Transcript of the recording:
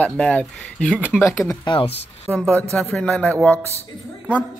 That mad. You come back in the house. But time for your night-night walks. Come on.